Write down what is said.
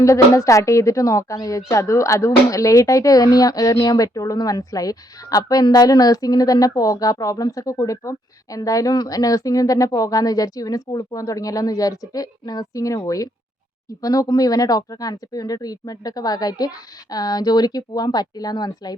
തന്നെ സ്റ്റാർട്ട് ചെയ്തിട്ട് നോക്കാമെന്ന് വിചാരിച്ചു. അതും ലേറ്റായിട്ട് ഏൺ ചെയ്യാൻ പറ്റുള്ളൂ എന്ന് മനസ്സിലായി. അപ്പോൾ എന്തായാലും നേഴ്സിങ്ങിന് തന്നെ പോകാം, പ്രോബ്ലംസൊക്കെ കൂടിയപ്പം എന്തായാലും നേഴ്സിങ്ങിന് തന്നെ പോകാമെന്ന് വിചാരിച്ചു. ഇവന് സ്കൂളിൽ പോകാൻ തുടങ്ങിയല്ലോ എന്ന് വിചാരിച്ചിട്ട് നേഴ്സിങ്ങിന് പോയി. ഇപ്പോൾ നോക്കുമ്പോൾ ഇവനെ ഡോക്ടറെ കാണിച്ചപ്പോൾ ഇവൻ്റെ ട്രീറ്റ്മെൻറ്റിൻ്റെയൊക്കെ ഭാഗമായിട്ട് ജോലിക്ക് പോകാൻ പറ്റില്ല എന്ന് മനസ്സിലായി.